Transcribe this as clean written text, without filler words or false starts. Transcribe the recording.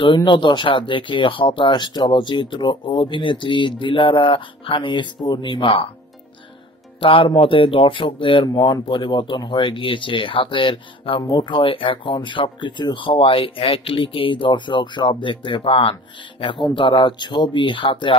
দৈন্যদশা দেখে হতাশ চলচ্চিত্র অভিনেত্রী দিলারা হানিফ পূর্ণিমা। তার মতে দর্শকদের মন পরিবর্তন হয়ে গিয়েছে। হাতের মুঠোয় এখন সবকিছু হওয়ায় এক ক্লিকেই দর্শক সব দেখতে পান। এখন তারা ছবি হাতে।